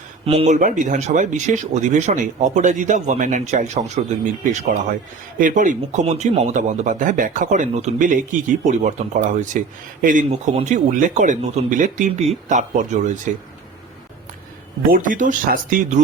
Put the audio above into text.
মঙ্গলবার বিধানসভায় বিশেষ অধিবেশনে অপরাজিতা women and child সংশোধনী বিল পেশ করা হয়। এরপরই মুখ্যমন্ত্রী মমতা বন্দ্যোপাধ্যায় ব্যাখ্যা করেন নতুন বিলে কি কি পরিবর্তন করা হয়েছে। এদিন মুখ্যমন্ত্রী উল্লেখ করেন, নতুন বিলের তিনটি তাৎপর্য রয়েছে। বর্ধিত শাস্তি, দ্রুত।